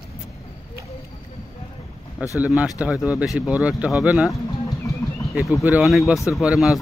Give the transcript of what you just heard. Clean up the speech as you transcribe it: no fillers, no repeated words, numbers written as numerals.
আসলে মাছটা হয়তো বা বেশি বড় একটা হবে না, এই পুকুরে অনেক বছর পরে মাছ।